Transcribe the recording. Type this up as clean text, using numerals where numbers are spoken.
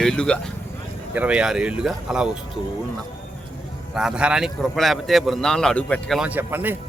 ఏళ్ళుగా, 26 ఏళ్ళుగా అలా వస్తూ ఉన్నాం. రాధారాణి కృప లేకపోతే బృందావనంలో అడుగు పెట్టగలమని చెప్పండి.